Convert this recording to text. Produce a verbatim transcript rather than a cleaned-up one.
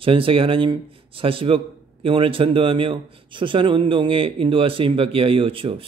전 세계 하나님 사십억 영혼을 전도하며 추수하는 운동에 인도와 쓰임받게 하여 주옵소서.